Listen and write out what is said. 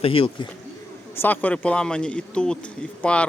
Гілки. Сакури поламані і тут, і в парку.